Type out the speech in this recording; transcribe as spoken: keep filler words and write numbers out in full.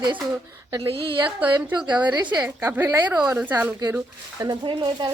દઈશું. એટલે એ એક તો એમ થયું કે હવે રહેશે કા ભઈલાએ રોવાનું ચાલુ કર્યું અને ભઈલો અત્યારે.